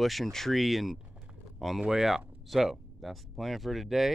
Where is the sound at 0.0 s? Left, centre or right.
Centre.